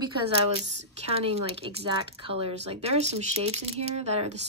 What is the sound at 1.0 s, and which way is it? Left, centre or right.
Speech, right.